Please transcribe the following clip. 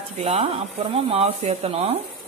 வச்சுக்கலாம். அப்புறமா மாவு சேர்த்தணும்.